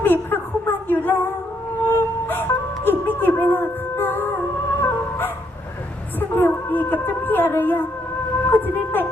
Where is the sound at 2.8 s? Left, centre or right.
Left.